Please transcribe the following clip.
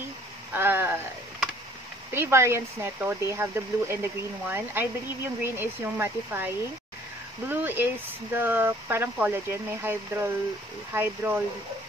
Three variants neto. They have the blue and the green one. I believe yung green is yung mattifying. Blue is the parang collagen. May hydro.